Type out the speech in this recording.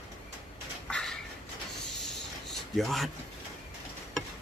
สุดยอด